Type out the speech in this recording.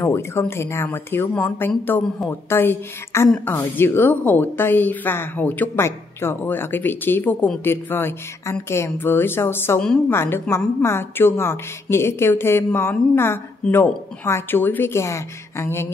Nội thì không thể nào mà thiếu món bánh tôm Hồ Tây, ăn ở giữa Hồ Tây và Hồ Trúc Bạch. Trời ơi, ở cái vị trí vô cùng tuyệt vời, ăn kèm với rau sống và nước mắm chua ngọt. Nghĩa kêu thêm món nộm hoa chuối với gà. Nghe.